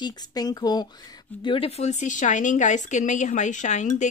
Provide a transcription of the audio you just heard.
Cheeks pink हो, beautiful सी shining आए skin में। ये हमारी शाइन।